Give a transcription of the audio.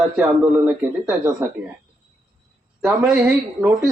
आंदोलनं केली त्याच्यासाठी आहे. त्यामुळे ही नोटीस.